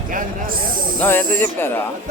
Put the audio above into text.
ఎంత చెప్పారా?